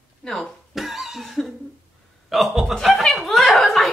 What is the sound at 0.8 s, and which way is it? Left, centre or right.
Cough, centre.